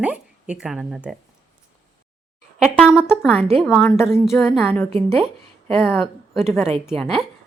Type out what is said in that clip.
ഈ കാണുന്നത്. എട്ടാമത്തെ പ്ലാന്റ് വാണ്ടറിഞ്ചോ നാനോക്കിന്റെ ഒരു വെറൈറ്റിയാണ്.